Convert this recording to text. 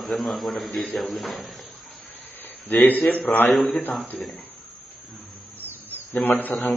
කරනවා කොට අපි ද්වේෂය අහුවෙන්නේ නැහැ. ද්වේෂය ප්‍රායෝගික තාත්වික නෑ. දැන් මට තරහ.